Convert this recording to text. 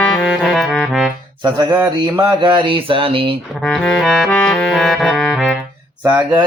ససగరి మగరి సని సగ.